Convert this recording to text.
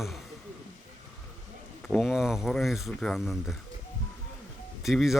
봉화 호랑이 숲에 왔는데 디비자.